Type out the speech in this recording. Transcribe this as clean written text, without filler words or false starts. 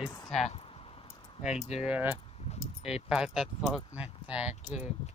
Vissza egy épületet fogok nektek.